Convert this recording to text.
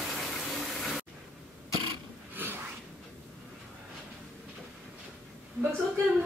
Magsuot ka naman.